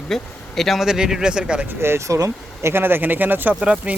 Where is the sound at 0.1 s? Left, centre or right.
Centre.